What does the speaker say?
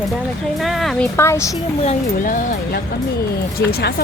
ดี๋ยวเดินไปข้างหน้ามีป้ายชื่อเมืองอยู่เลย แล้วก็มีชิงช้าส